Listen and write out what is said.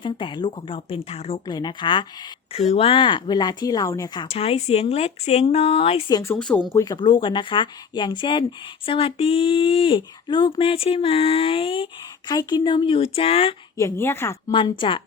ตั้งแต่ลูกของเราเป็นทารกเลยนะคะ คือว่าเวลาที่เราเนี่ยค่ะ ใช้เสียงเล็กเสียงน้อย เสียงสูงๆคุยกับลูกกันนะคะ อย่างเช่น สวัสดี ลูกแม่ใช่ไหม ใครกินนมอยู่จ๊ะ อย่างเงี้ยค่ะ มันจะ